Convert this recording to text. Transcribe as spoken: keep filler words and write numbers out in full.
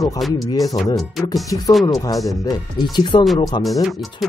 가기 위해서는 이렇게 직선으로 가야 되는데, 이 직선으로 가면은 이 철